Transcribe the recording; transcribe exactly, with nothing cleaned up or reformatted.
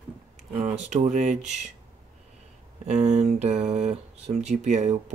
uh, storage, and uh, some G P I O.